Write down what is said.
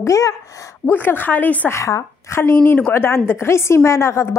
وكاع. قلت لخالي صحة خليني نقعد عندك غير سيمانه غضبه.